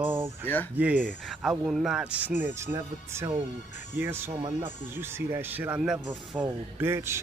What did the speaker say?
Dog. Yeah? Yeah, I will not snitch, never told. Yeah, it's on my knuckles, you see that shit, I never fold, bitch.